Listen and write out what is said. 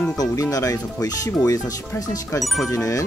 친구가 우리나라에서 거의 15에서 18cm까지 커지는.